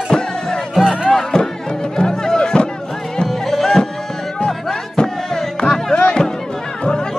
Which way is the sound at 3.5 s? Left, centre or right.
Centre.